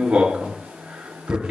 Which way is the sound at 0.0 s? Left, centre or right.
Centre.